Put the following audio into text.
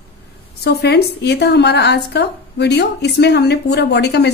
So friends, ये था हमारा आज का वीडियो। इसमें हमने पूरा बॉडी का।